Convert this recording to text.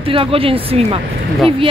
Prilagođen svima. Da. I